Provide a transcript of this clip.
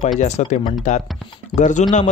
पाहिजे असं ते म्हणतात. गरजूंना.